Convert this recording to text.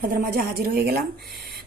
আপনাদের মাঝে হাজির হয়ে গেলাম।